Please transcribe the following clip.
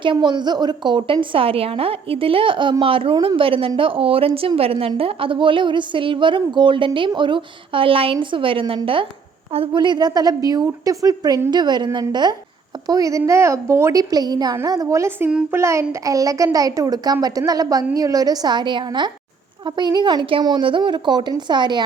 കാണിക്കാൻ പോകുന്നത് ഒരു കോട്ടൺ സാരിയാണ്. ഇതിൽ മറൂണും വരുന്നുണ്ട്, ഓറഞ്ചും വരുന്നുണ്ട്, അതുപോലെ ഒരു സിൽവറും ഗോൾഡന്റെയും ഒരു ലൈൻസ് വരുന്നുണ്ട്. അതുപോലെ ഇതിനകത്ത് നല്ല ബ്യൂട്ടിഫുൾ പ്രിൻറ്റ് വരുന്നുണ്ട്. അപ്പോൾ ഇതിന്റെ ബോഡി പ്ലെയിൻ ആണ്. അതുപോലെ simple and elegant ആയിട്ട് ഉടുക്കാൻ പറ്റുന്ന നല്ല ഭംഗിയുള്ളൊരു സാരിയാണ്. അപ്പോൾ ഇനി കാണിക്കാൻ പോകുന്നതും ഒരു കോട്ടൺ സാരിയാണ്.